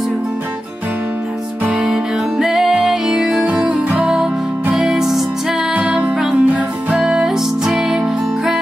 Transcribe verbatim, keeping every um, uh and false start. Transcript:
That's when I met you. All this time from the first tear.